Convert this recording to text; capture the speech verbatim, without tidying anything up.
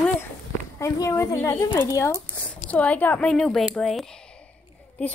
I'm here with another video. So I got my new Beyblade. These